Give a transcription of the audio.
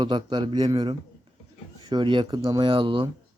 Odaklar bilemiyorum. Şöyle yakınlamaya alalım.